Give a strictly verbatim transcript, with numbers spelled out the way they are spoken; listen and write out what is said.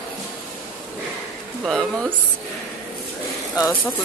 Vamos. Ó, só.